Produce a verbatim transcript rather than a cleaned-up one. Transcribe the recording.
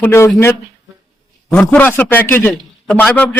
फुले योजनेत भरपूर असं पॅकेज आहे. तर मायबाप.